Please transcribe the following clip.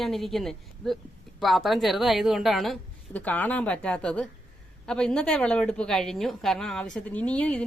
ഇരിക്കുന്നത്. ഇത് പാത്രം ചെറുതായതുകൊണ്ടാണ് ഇത് കാണാൻ പറ്റാത്തത്. അപ്പോൾ ഇന്നത്തെ വിളവെടുപ്പ് കഴിഞ്ഞു. കാരണം ആവശ്യത്തിന് ഇനിയും.